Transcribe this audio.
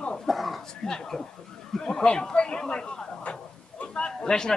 Komm. Leśna.